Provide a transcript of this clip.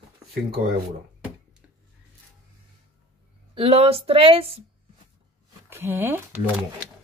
5 euros. Los tres. ¿Qué? Lomo.